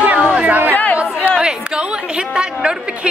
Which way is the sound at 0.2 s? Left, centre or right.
Right.